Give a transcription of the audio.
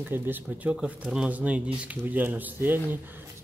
Без потеков, тормозные диски в идеальном состоянии.